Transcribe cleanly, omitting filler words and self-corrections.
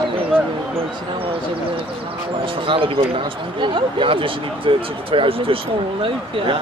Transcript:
Woont ze nou al zijn Als Van Galen die woont naast me. Ja, het is er niet, het zitten twee huizen tussen. Dat is wel leuk, ja.